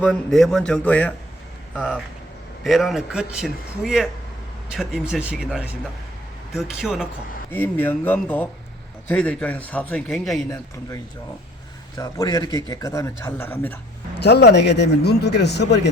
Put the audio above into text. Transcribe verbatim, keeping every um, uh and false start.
번, 네 번 정도의 아, 배란을 거친 후에 첫 임신을 시킨다는 것입니다. 더 키워놓고 이 명금도 저희들 입장에서 사업성이 굉장히 있는 품종이죠. 자, 뿌리가 이렇게 깨끗하면 잘 나갑니다. 잘라내게 되면 눈 두 개를 서버리게.